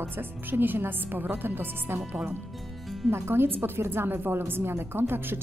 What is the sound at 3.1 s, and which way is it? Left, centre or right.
A woman's voice, right.